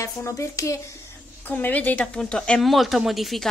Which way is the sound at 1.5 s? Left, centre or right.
Left.